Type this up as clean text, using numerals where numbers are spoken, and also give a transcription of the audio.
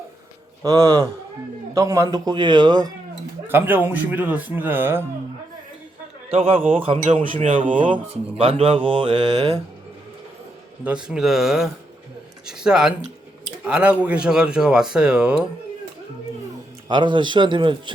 떡 만둣국이에요. 감자 옹심이도 넣습니다. 떡하고 감자 옹심이하고 만두하고 예 넣습니다. 식사 안 하고 계셔가지고 제가 왔어요. 알아서 시간 되면.